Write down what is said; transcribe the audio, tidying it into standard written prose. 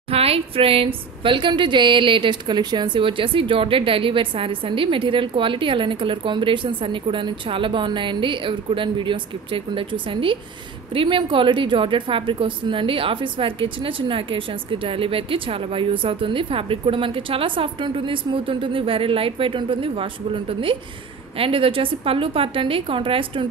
Hi friends, welcome to JA latest collections. ఇవి వచ్చేసి georgette daily wear saris అండి. Material quality అలానే colour combinations అన్నీ కూడా చాలా బాగున్నాయండి. ఎవరు కూడా వీడియో స్కిప్ చేయకుండా చూసండి. Premium quality georgette fabric వస్తుందండి. ఆఫీస్ వేర్కి, చిన్న చిన్న అకేషన్స్కి, డైలీ వేర్కి చాలా బాగా యూస్ అవుతుంది. ఫ్యాబ్రిక్ కూడా మనకి చాలా సాఫ్ట్ ఉంటుంది, స్మూత్ ఉంటుంది, very light weight ఉంటుంది, వాషబుల్ ఉంటుంది. అండ్ ఇది వచ్చేసి పళ్ళు పార్ట్ అండి, కాంట్రాస్ట్ ఉంటుంది.